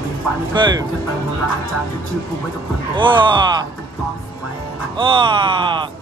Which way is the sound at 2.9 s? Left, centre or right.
Centre.